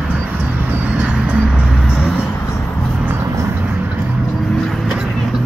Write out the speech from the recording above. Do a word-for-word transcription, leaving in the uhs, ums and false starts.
(no speech)